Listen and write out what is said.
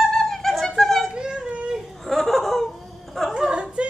Got to Granny. Got.